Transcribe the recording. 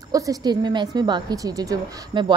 उस स्टेज में मैं इसमें बाकी चीज़ें जो मैं।